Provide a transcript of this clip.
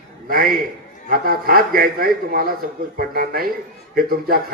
नाही. हातात हात घ्यायचा आहे, तुम्हाला संकोच पडणार नाही. हे तुमच्या.